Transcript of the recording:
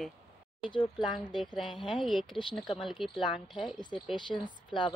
ये जो प्लांट देख रहे हैं ये कृष्ण कमल की प्लांट है, इसे पेशेंस फ्लावर।